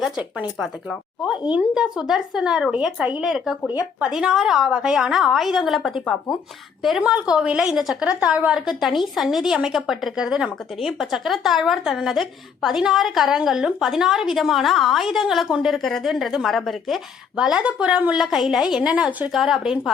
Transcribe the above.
Check பண்ணி பார்த்துக்கலாம். இப்போ இந்த சுதர்சனருடைய கையில இருக்கக்கூடிய 16 வகையான ஆயுதங்களை பத்தி பார்ப்போம். பெருமாள் கோவில இந்த சக்கரத்தாழ்வாருக்கு தனி சந்நிதி அமைக்கப்பட்டிருக்கிறது நமக்கு தெரியும். இப்ப சக்கரத்தாழ்வார் தனது 16 கரங்களிலும் 16 விதமான ஆயுதங்களை கொண்டிருக்கிறதுன்றது மரபு இருக்கு. வலது புறம் உள்ள கையில என்னென்ன வச்சிருக்காரு அப்படின்னு.